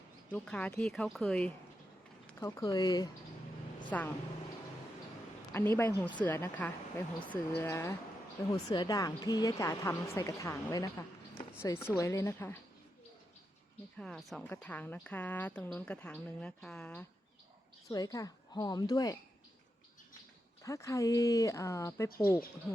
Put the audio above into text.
ลูกค้าที่เขาเคย สั่ง อันนี้ใบหูเสือนะคะ ใบหูเสือ ใบหูเสือด่างที่ย่าจ๋าทำใส่กระถางไว้นะคะ สวยๆเลยนะคะ นี่ค่ะสองกระถางนะคะ ตรงนู้นกระถางหนึ่งนะคะ สวยค่ะ หอมด้วย ถ้าใคร ไปปลูก